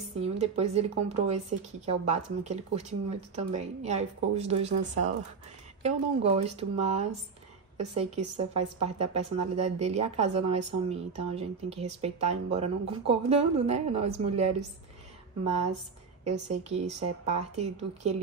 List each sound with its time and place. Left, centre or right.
0.2 s speech: centre
16.3 s speech: centre